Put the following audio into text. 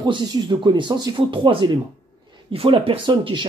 Processus de connaissance, il faut trois éléments. Il faut la personne qui est